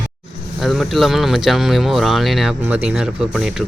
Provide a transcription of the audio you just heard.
அது மட்டும் இல்லாமல் நம்ம சேனல் மூலியமாக ஒரு ஆன்லைன் ஆப்பும் பார்த்தீங்கன்னா ரெஃபர் பண்ணிகிட்ருக்கோம்.